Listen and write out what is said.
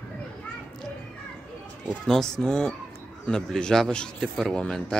Относно наближаващите парламентарни.